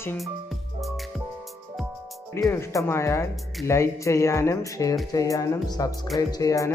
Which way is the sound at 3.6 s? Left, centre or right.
Left.